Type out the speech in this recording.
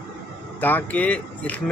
ताकि इसमें।